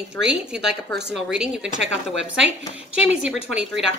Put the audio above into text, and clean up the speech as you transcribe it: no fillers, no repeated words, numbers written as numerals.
If you'd like a personal reading, you can check out the website, jamiezebra23.com.